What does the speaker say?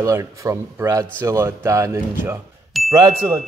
I learned from Bradzilla Da Ninja. Bradzilla